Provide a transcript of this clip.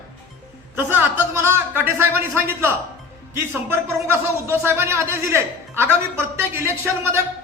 तसं आताच मला काटे साहेबांनी सांगितलं की संपर्क प्रमुख असं उद्धव साहेबांनी आदेश दिले, आगामी प्रत्येक इलेक्शनमध्ये.